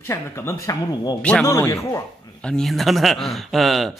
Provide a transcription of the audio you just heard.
骗子根本骗不住我，我能骗不住你。给猴。啊，你能。